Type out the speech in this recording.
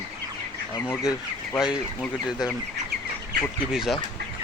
আর মুরগির প্রায় মুরগিটি দেখেন ফুটকি ভিজা।